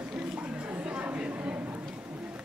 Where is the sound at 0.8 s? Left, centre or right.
Right.